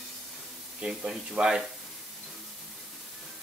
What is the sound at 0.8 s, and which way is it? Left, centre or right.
Speech, centre.